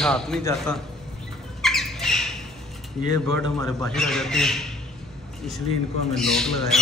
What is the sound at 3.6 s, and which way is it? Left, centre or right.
Speech, centre.